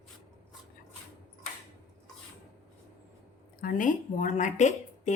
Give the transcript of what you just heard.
અને મોણ માટે તેલ.